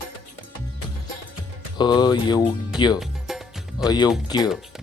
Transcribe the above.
अयोग्य, अयोग्य.